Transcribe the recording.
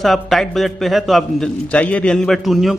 आप tight budget पे है तो आप जाइए Realme Buds 2 Neo।